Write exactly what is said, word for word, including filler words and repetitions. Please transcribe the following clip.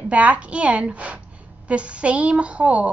Back in the same hole.